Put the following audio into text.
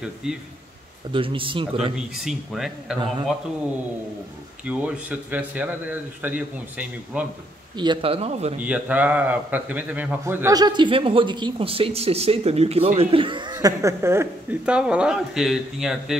Que eu tive. A 2005, a né? 2005, né? Era uma moto que hoje, se eu tivesse ela, ela estaria com uns 100 mil quilômetros. Ia estar nova, né? Ia estar praticamente a mesma coisa. Nós já tivemos Road King com 160 mil quilômetros. Sim. E tava lá. Não, teve.